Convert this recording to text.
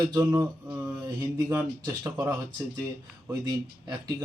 জন্য হিন্দি গান চেষ্টা করা হচ্ছে যে ওই দিন একটি।